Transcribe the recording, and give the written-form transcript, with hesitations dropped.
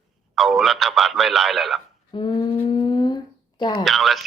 เอารัฐบาลไว้หลายแล้วล่ะ จ้า อย่างละ